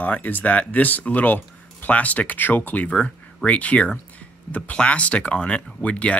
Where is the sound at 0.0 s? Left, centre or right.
Left.